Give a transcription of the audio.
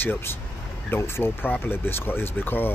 Don't flow properly is because.